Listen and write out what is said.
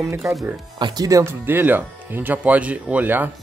Comunicador. Aqui dentro dele, ó, a gente já pode olhar.